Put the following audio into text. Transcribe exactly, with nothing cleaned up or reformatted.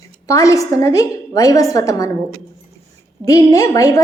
పాలిస్తున్నది వైవస్వత మనువు. దీన్నే వైవ.